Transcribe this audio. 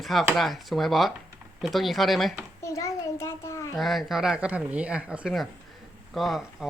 ข้าวก็ได้ถูกไหมบอสเป็นโต๊ะกินข้าวได้ไหม กินได้ได้ได้ ข้าวได้ก็ทำอย่างนี้อ่ะเอาขึ้นก่อน ก็เอา